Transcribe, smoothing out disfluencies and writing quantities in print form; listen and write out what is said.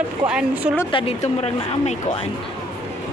Kuan sulod ta dito, murag na amay kuan.